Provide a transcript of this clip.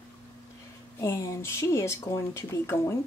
And she is going to be going